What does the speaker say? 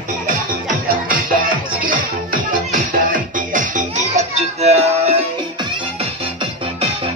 Juday.